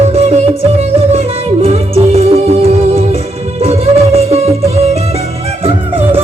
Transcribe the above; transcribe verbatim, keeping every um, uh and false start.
ചിറകുകളായി മാറ്റിയോ പുതുവഴികൾ തേടുന്ന.